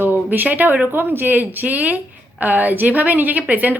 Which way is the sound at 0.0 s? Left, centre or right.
Right.